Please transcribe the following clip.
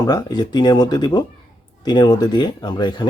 আমরা এই যে তিনের মধ্যে দিব, তিনের মধ্যে দিয়ে আমরা এখানে।